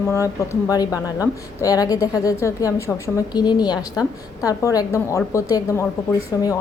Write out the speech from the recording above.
মনে হয় প্রথমবারই বানালাম। তো এর আগে দেখা যাচ্ছে কি আমি সবসময় কিনে নিয়ে আসতাম, তারপর একদম অল্পতে, একদম অল্প পরিশ্রমে।